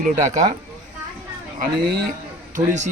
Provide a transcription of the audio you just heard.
Kilo टाका आणि थोडीशी.